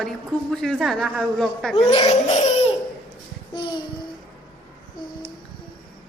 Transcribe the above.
खूप उशीर झाला हा व्लॉग टाकण्यासाठी.